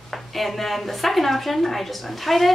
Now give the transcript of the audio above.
And then the second option, I just untied it.